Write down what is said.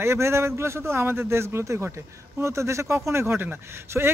এই ভেদাভেদগুলো শুধু আমাদের দেশগুলোতেই ঘটে, উন্নত দেশে কখনোই ঘটে না। সো এই